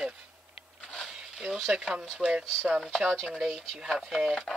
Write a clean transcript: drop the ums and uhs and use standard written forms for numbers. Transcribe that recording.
It also comes with some charging leads you have here.